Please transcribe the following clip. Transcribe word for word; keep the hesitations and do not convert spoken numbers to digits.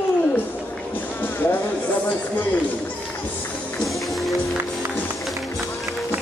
Travis Zabrski.